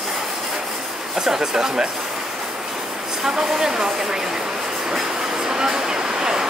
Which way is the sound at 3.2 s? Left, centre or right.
Centre.